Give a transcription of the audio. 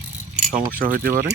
সমস্যা হইতে পারে।